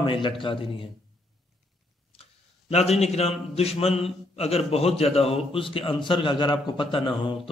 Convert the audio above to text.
में लटका देनी है। नाज़रीन इकराम, दुश्मन अगर बहुत ज़्यादा हो, उसके अंसर का अगर आपको पता ना हो तो।